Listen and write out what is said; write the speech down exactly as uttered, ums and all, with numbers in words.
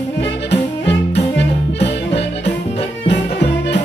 (no speech)